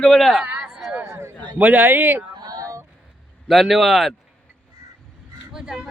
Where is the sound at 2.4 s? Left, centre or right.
Right.